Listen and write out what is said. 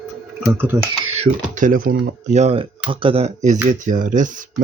Arkadaş şu telefonun ya hakikaten eziyet ya. Resmen.